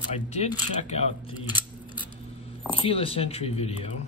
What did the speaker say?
I did check out the keyless entry video.